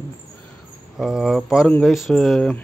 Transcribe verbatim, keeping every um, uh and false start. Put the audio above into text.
பாருங்க கைஸ்.